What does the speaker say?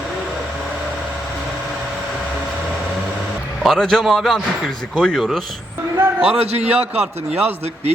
Araca mavi antifrizi koyuyoruz. Aracın yağ kartını yazdık.